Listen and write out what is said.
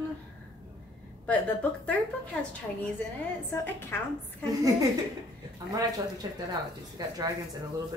But the third book has Chinese in it, so it counts, kind of. I might actually have to check that out. It's got dragons and a little bit.